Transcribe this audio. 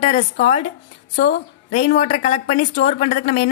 Is called. So rain water collect பண்ணி store பண்ணுறதுக்கு நம்ம என்ன